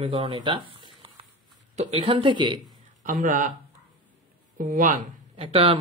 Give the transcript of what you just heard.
সমীকরণ এটা। তো এখান থেকে আমরা ওয়ান একটা।